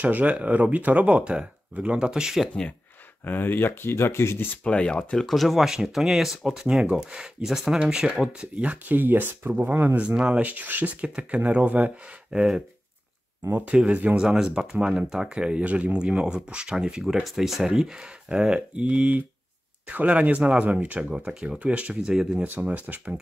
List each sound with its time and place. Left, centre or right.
0.0 s speech: right; by 2.5 s centre
3.3 s speech: left
4.6 s speech: centre
5.2 s speech: centre; by 9.8 s right
10.1 s speech: centre
10.4 s speech: right
11.0 s speech: centre
13.7 s speech: centre
17.0 s speech: centre; by 22.1 s right
22.1 s speech: centre
22.6 s speech: right